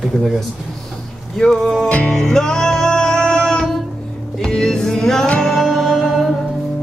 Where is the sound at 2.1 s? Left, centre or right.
Centre.